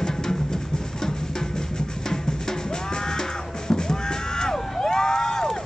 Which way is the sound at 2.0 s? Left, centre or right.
Centre.